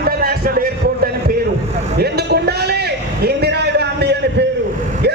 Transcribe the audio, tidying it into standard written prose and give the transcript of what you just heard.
International airport అని పేరు ఎందుకు ఉండాలి? ఇందిరాగాంధీ అని పేరు.